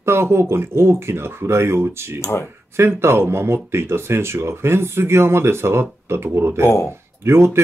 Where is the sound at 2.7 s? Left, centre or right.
Right.